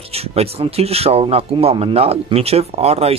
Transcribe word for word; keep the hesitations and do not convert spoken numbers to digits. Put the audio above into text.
Բայց խնդիրը շարունակում է մնալ մինչև առ։